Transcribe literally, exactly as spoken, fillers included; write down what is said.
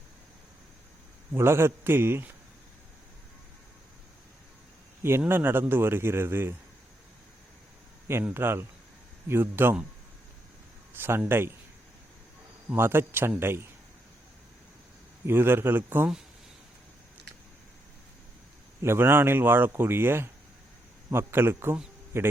உலகத்தில் என்ன நடந்து வருகிறது என்றால் யுத்தம், சண்டை, மதச்சண்டை. யூதர்களுக்கும் லெபனானில் வாழக்கூடிய மக்களுக்கும்.